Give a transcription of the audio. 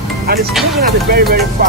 And it's moving at a very, very fast.